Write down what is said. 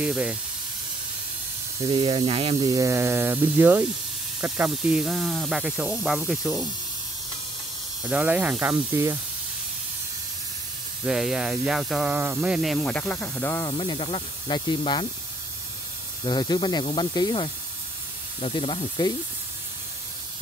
Về thì nhà em thì biên giới cách Campuchia có 3 cây số, 3-4 cây số. Ở đó lấy hàng Campuchia về giao cho mấy anh em ngoài Đắk Lắk, hồi đó mấy anh em Đắk Lắk livestream bán. Rồi hồi trước mấy anh em cũng bán ký thôi, đầu tiên là bán hàng ký.